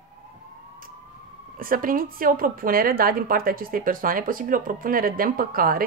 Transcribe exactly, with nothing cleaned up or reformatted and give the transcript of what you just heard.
Să primiți o propunere, da, din partea acestei persoane, posibil o propunere de împăcare.